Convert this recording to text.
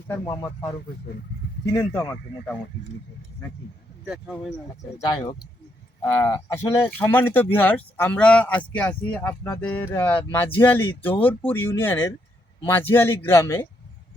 Sir Mohammad Faruk Hossain, চিনেন তো আমাকে মোটামুটি নাকি? দেখা হয় না। আচ্ছা, যাই হোক, আসলে সম্মানিত ভিউয়ার্স, আমরা আজকে আছি আপনাদের মাঝিয়ালি জোহরপুর ইউনিয়নের মাঝিয়ালি গ্রামে।